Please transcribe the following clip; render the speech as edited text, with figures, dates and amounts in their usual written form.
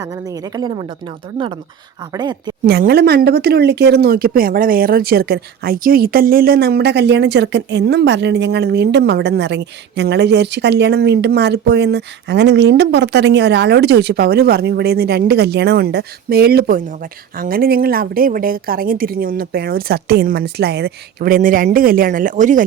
അങ്ങനെ നേരെ കല്യാണ മണ്ഡപത്തിനകത്തോട്ട് നടന്നു. അവിടെ എത്തി ഞങ്ങൾ മണ്ഡപത്തിനുള്ളിൽ കയറി നോക്കിയപ്പോൾ അവിടെ വേറൊരു ചെറുക്കൻ. അയ്യോ, ഇതല്ലല്ലോ നമ്മുടെ കല്യാണ ചെറുക്കൻ എന്നും പറഞ്ഞിട്ട് ഞങ്ങൾ വീണ്ടും അവിടെ നിന്ന് ഇറങ്ങി. ഞങ്ങൾ വിചാരിച്ച് കല്യാണം വീണ്ടും മാറിപ്പോയെന്ന്. അങ്ങനെ വീണ്ടും പുറത്തിറങ്ങി ഒരാളോട് ചോദിച്ചപ്പോൾ അവർ പറഞ്ഞു ഇവിടെ നിന്ന് രണ്ട് കല്യാണമുണ്ട്, മേളിൽ പോയി നോക്കാൻ. അങ്ങനെ ഞങ്ങൾ അവിടെ ഇവിടെ കറങ്ങി തിരിഞ്ഞ് വന്നപ്പോഴാണ് ഒരു സത്യം എന്ന് മനസ്സിലായത്. ഇവിടെ നിന്ന് രണ്ട് കല്യാണമല്ല, ഒരു.